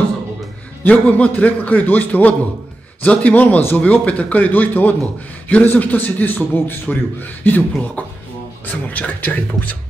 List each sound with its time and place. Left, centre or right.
0.8 s a man's voice: centre
8.6 s a man's voice: centre